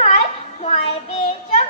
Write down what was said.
হয় ময়।